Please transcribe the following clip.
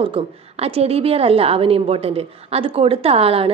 ഓർക്കും. ആ teddy bear അല്ല അവന് ഇമ്പോർട്ടന്റ്, അത് കൊടുത്ത ആളാണ്.